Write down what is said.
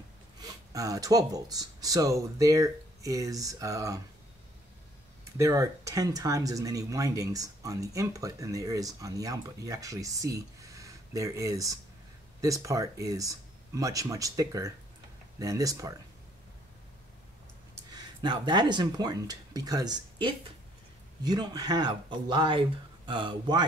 12 volts. So there are 10 times as many windings on the input than there is on the output. You actually see this part is much, much thicker than this part. Now that is important because if you don't have a live wire,